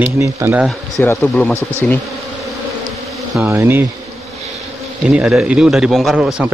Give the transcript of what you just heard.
Ini tanda si Ratu belum masuk ke sini. Nah, ini udah dibongkar sampai.